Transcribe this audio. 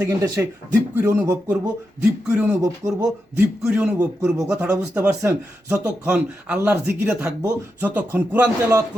সেকেন্ডে সে ধীপ করে অনুভব করব, ধীপ করে অনুভব করব, ধীপ করে অনুভব করব। কথাটা বুঝতে পারছেন? যতক্ষণ আল্লাহর জিকিরে থাকবো, যতক্ষণ কোরআন তেলাওয়াত।